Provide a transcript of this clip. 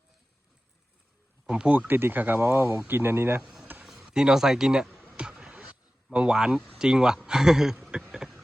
ผมพูดติดๆขัดๆมาว่าผมกินอันนี้นะ ที่น้องไซกินเนี่ย มันหวานจริงว่ะ